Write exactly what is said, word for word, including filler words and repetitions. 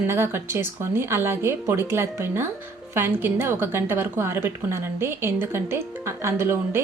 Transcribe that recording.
సన్నగా కట్ చేసుకొని అలాగే పొడి క్లాత్ పైన ఫ్యాన్ కింద ఒక గంట వరకు ఆరబెట్టుకున్నానండి. ఎందుకంటే అందులో ఉండే.